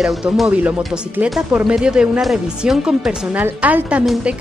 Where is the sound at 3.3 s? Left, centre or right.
Right.